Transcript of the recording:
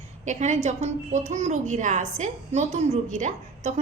এখানে যখন প্রথম রুগীরা আসে, নতুন রুগীরা, তখন।